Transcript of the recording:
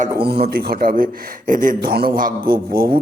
উন্নতি ঘটাবে। এদের ধনভাগ্য বহু।